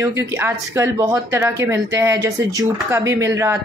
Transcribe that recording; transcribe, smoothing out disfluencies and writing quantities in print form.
हूँ, क्योंकि आजकल बहुत तरह के मिलते हैं, जैसे जूट का भी मिल रहा।